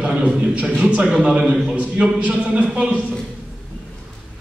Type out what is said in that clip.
Tanio w Niemczech, wrzuca go na rynek polski i obniża cenę w Polsce.